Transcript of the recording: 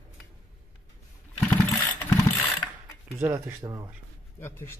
Güzel ateşleme var. Ateş.